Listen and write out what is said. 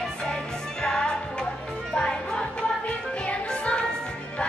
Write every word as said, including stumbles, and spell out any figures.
Sevi sprāko, vai no kokiem pienu slauc.